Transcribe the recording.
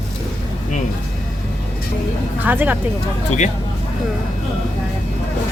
응. 가지 같아, 그거. 두 개? 응.